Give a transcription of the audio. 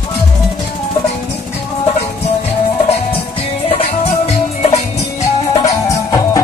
(no speech)